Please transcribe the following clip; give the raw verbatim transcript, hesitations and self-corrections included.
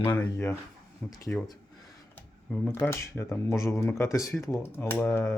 У мене є такий от вимикач. Я там можу вимикати світло, але.